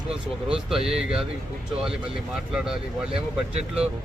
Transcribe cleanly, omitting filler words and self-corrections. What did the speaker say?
ఒక రోజుతో అయ్యేవి కాదు, ఇవి కూర్చోవాలి, మళ్ళీ మాట్లాడాలి. వాళ్ళేమో బడ్జెట్లో.